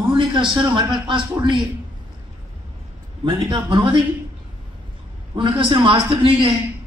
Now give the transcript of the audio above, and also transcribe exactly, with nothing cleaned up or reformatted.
उन्होंने कहा सर हमारे पास पासपोर्ट नहीं है। मैंने कहा बनवा देंगे। उन्होंने कहा सर हम आज तक नहीं गए।